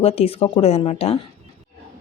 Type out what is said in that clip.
తీసుకోకూడదు అనమాట.